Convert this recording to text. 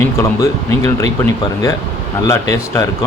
மீன் குழம்பு நீங்களும் ட்ரை பண்ணி பாருங்கள், நல்லா டேஸ்ட்டாக இருக்கும்.